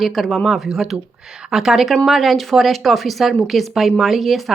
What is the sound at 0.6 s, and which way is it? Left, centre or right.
A woman's voice, centre.